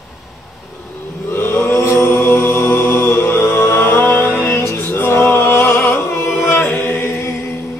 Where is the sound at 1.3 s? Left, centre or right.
Left.